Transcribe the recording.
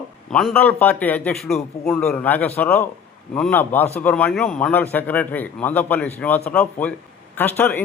మండల పార్టీ అధ్యక్షుడు ఉప్పుగుండూరు నాగేశ్వరరావు, నున్న బాలసుబ్రహ్మణ్యం, మండల సెక్రటరీ మందపల్లి శ్రీనివాసరావు, కస్టర్.